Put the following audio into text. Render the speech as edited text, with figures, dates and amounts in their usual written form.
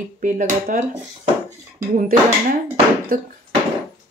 पे लगातार भूनते जाना है जब तक।